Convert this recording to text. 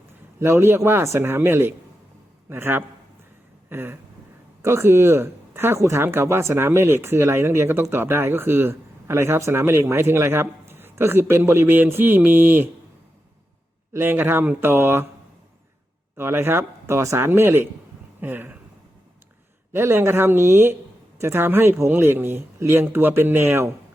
เราเรียกว่าสนามแม่เหล็ก นะครับ ก็คือถ้าครูถามกลับว่าสนามแม่เหล็กคืออะไรนักเรียนก็ต้องตอบได้ก็คืออะไรครับ สนามแม่เหล็กหมายถึงอะไรครับ ก็คือเป็นบริเวณที่มี แรงกระทำต่ออะไรครับ ต่อสารแม่เหล็ก และแรงกระทำนี้จะทำให้ผงเหล็กนี้เรียงตัวเป็นแนว